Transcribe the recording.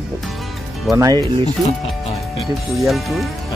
বনাই লৈছোঁ গোটেই পৰিয়ালটো।